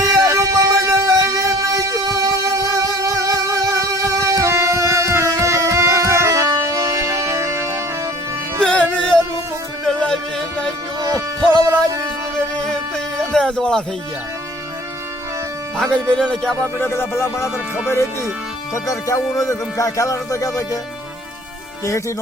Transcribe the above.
રૂપ બદલાવી નાખ્યું. દેવીએ રૂપ બદલાવી નાખ્યું. ફળવરાજી સુરેરી અજવાળા થઈ ગયા. ભાગલ બેલીને કહેવા મળ્યો કે ભલા મને તને ખબર હતી તો તારે કેવું નતું, તમે ખ્યાલ નતો કહેતો કે હેઠી.